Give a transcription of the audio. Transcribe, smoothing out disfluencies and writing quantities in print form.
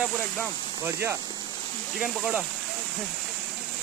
पूरा एकदम भजिया, चिकन पकौड़ा।